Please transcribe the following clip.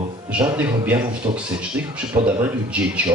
Żadnych objawów toksycznych przy podawaniu dzieciom.